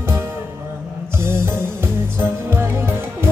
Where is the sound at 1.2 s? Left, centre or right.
Right.